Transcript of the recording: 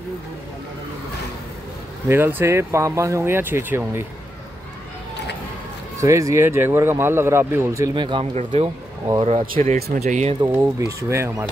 मेरे ख्याल से 5-5 होंगे या 6-6 होंगी। सो गाइस ये है जैगवार का माल। अगर आप भी होलसेल में काम करते हो और अच्छे रेट्स में चाहिए तो वो बेच हुए हैं हमारे।